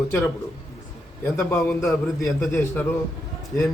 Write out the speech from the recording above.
వచ్చేటప్పుడు ఎంత బాగుందో అభివృద్ధి, ఎంత చేసినారో ఏమి.